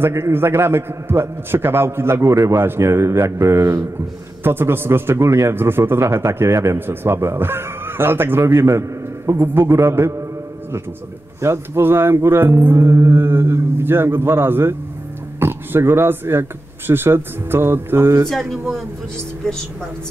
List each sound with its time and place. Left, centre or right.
0.0 s a man's voice: right
6.9 s music: right
11.4 s music: right